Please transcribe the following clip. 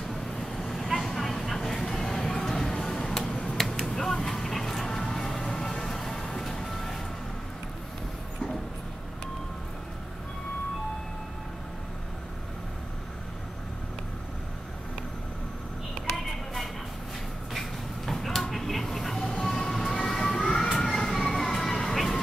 1階でございます。ドアが開きます。